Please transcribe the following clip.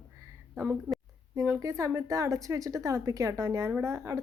നിങ്ങൾക്ക് ഈ സമയത്ത് അടച്ച് വെച്ചിട്ട് തിളപ്പിക്കാം കേട്ടോ. ഞാനിവിടെ.